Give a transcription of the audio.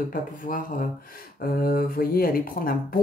Ne pas pouvoir, vous voyez, aller prendre un bon